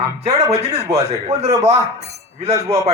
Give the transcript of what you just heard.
आमच्याकडे भजनीच बुवा सगळे. कोण रे बा? विलास बुवा.